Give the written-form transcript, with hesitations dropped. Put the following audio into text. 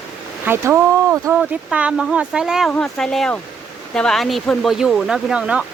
ให้โทรติดตามมาฮอดไซแล้วฮอดไซแล้ว แต่ว่าอันนี้เพิ่นบ่อยู่เนาะพี่น้องเนาะ